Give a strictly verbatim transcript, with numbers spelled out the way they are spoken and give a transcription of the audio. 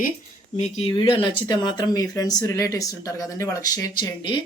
మీకు ఈ వీడియో నచ్చితే మాత్రం మీ ఫ్రెండ్స్, రిలేటివ్స్ ఉంటారు కదండి, వాళ్ళకి షేర్ చేయండి.